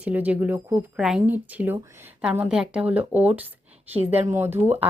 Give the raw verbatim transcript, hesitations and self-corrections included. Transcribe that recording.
ছিল যেগুলো খুব ক্রাইনিট ছিল। তার মধ্যে একটা হলো ওটস, সিজদার মধু।